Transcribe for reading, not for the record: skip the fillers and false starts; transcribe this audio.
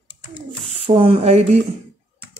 Form ID.